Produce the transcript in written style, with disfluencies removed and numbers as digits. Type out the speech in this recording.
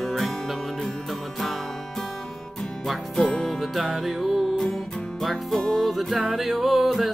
Ring dum a doo dum a ta. Whack for the daddy-o, whack for the daddy-o. There's